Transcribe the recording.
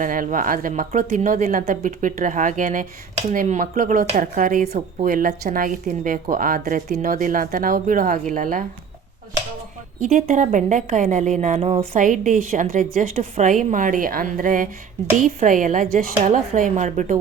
ಅಲ್ವಾ? ಆದರೆ ಮಕ್ಕಳು ತಿನ್ನೋದಿಲ್ಲ ಅಂತ ಬಿಟ್ಬಿಟ್ರೆ ಹಾಗೇನೆ ಸುಮ್ಮನೆ. ಮಕ್ಕಳುಗಳು ತರಕಾರಿ ಸೊಪ್ಪು ಎಲ್ಲ ಚೆನ್ನಾಗಿ ತಿನ್ನಬೇಕು, ಆದರೆ ತಿನ್ನೋದಿಲ್ಲ ಅಂತ ನಾವು ಬಿಡೋ ಹಾಗಿಲ್ಲಲ್ಲ. ಇದೇ ಥರ ಬೆಂಡೆಕಾಯಿನಲ್ಲಿ ನಾನು ಸೈಡ್ ಡಿಶ್ ಅಂದರೆ ಜಸ್ಟ್ ಫ್ರೈ ಮಾಡಿ, ಅಂದರೆ ಡೀಪ್ ಫ್ರೈ ಅಲ್ಲ, just shallow fry ಮಾಡಿಬಿಟ್ಟು.